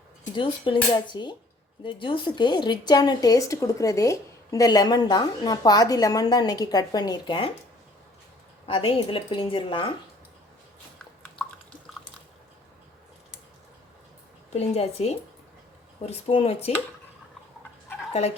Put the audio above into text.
Juice பிழிஞ்சாச்சு. இந்த ஜூஸுக்கு ரிச்சான taste கொடுக்குறதே இந்த லெமன் தான். நான் பாதி லெமன் தான் இன்றைக்கி கட் பண்ணியிருக்கேன். அதையும் இதில் பிழிஞ்சிடலாம். பிழிஞ்சாச்சு. ஒரு ஸ்பூன் வச்சு கலக்கி.